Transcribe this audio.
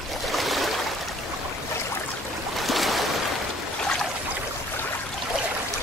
(no speech)